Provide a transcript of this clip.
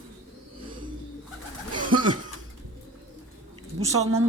Bu salmamız.